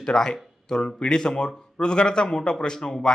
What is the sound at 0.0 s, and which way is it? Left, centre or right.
A man's voice, centre.